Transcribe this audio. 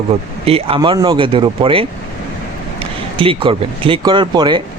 এই আমার নগদের উপরে ক্লিক করবেন। ক্লিক করার পরে